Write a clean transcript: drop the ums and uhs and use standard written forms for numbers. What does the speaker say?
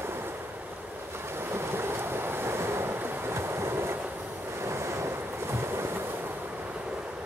(no speech)